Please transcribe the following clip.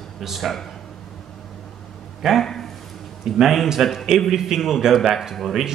the scope. Okay? It means that everything will go back to the original.